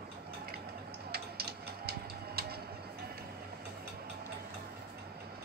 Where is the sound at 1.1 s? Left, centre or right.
Right.